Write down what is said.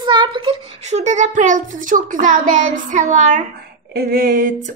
Bakın şurada da parıltılı çok güzel bir elbise var. Evet.